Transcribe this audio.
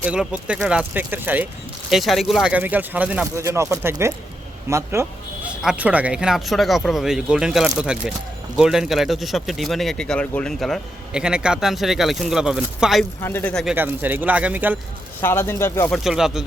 এগুলো প্রত্যেকটা রাজটেক্সের শাড়ি। এই শাড়িগুলো আগামীকাল সারাদিন আপনাদের জন্য অফার থাকবে মাত্র 800 টাকা। এখানে 800 টাকা অফার পাবে। এই যে গোল্ডেন কালারটা থাকবে, গোল্ডেন কালার, এটা হচ্ছে সবচেয়ে ডিমান্ডিং একটি colour, golden colour. এখানে কাতান শাড়ি কালেকশনগুলো পাবেন 500-এ থাকবে কাতান শাড়ি। এগুলো আগামীকাল সারাদিন ব্যাপী অফার চলবে আপনাদের।